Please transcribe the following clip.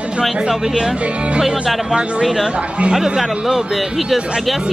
Drinks over here. Cleveland got a margarita. I just got a little bit. I guess.